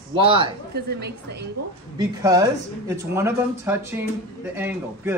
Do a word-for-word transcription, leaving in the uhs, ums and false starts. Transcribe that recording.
Why? Because it makes the angle. Because it's one of them touching the angle. Good.